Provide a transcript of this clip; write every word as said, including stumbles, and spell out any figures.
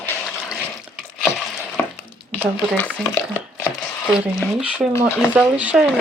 Добресенько перемішуємо і залишаємо.